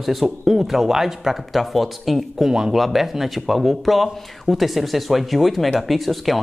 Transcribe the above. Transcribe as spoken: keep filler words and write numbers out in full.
Sensor ultra wide para capturar fotos em, com ângulo aberto, né, tipo a GoPro. O terceiro sensor é de oito megapixels, que é uma